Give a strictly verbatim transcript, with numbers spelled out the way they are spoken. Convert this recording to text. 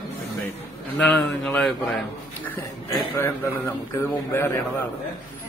എന്താണ് നിങ്ങളുടെ അഭിപ്രായം? എന്റെ അഭിപ്രായം എന്താണ്, നമുക്കിത് മുമ്പേ അറിയണതാണ്.